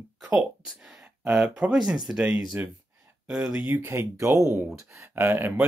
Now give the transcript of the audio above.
cut, probably since the days of early UK gold, and